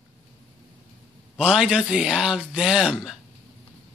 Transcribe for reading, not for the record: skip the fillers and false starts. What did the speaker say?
Why does he have them?